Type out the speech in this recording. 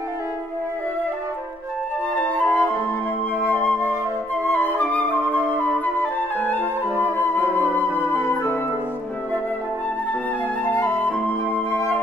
(no speech)